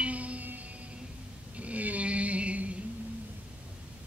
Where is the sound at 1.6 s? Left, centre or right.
Right.